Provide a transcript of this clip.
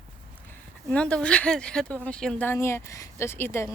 No dobrze, zjadłam śniadanie, też idę.